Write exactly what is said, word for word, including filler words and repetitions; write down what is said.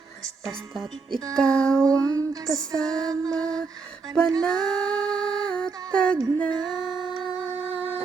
Basta't ikaw ang kasama, panatag na.